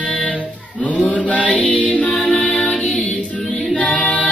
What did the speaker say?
Mu burwayi Imana yagiye iturinda.